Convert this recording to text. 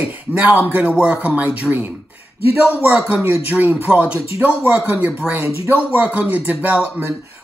Now I'm going to work on my dream. You don't work on your dream project. You don't work on your brand. You don't work on your development.